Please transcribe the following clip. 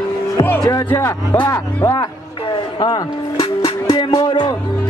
Tchau, tchau, ah, ah, ah. Demorou.